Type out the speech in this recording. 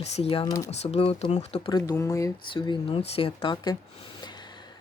Росіянам, особливо тому, хто придумує цю війну, ці атаки.